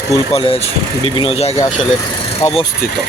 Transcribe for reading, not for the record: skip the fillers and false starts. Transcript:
School college বিভিন্ন জায়গায় আসলে অবস্থিত।